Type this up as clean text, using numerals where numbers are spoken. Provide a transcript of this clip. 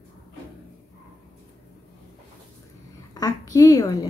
Aqui, olha,